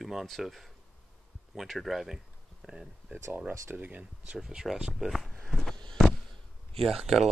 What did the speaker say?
2 months of winter driving, and it's all rusted again, surface rust. But yeah, got a